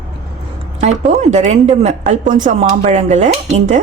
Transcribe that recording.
நான் இப்போது இந்த 2 அல்போன்சா மாம்பழங்களை இந்த